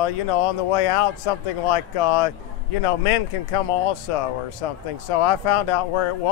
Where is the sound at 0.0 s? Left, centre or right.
Left.